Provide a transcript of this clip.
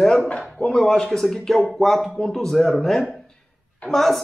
Como eu acho que esse aqui que é o 4.0, né? Mas